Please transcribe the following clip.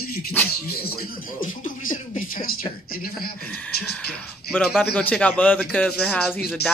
But I'm about to go check out my other cousin's house. He's a